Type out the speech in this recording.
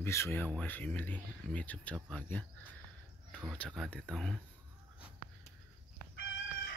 अभी सोया हुआ है फैमिली, मैं चुपचाप आ गया तो जगा देता हूँ।